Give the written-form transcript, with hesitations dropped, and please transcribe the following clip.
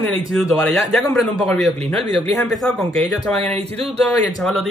En el instituto, vale, ya comprendo un poco el videoclip, ¿no? El videoclip ha empezado con que ellos estaban en el instituto y el chaval lo